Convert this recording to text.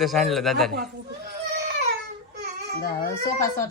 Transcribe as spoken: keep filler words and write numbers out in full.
સાંજલા દાદાને. સોફા.